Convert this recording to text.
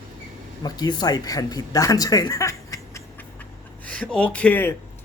เมื่อกี้ใส่แผ่นผิดด้านใช่นะ โอเค